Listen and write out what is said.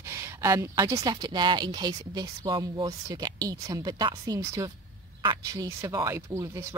I just left it there in case this one was to get eaten, but that seems to have actually survived all of this.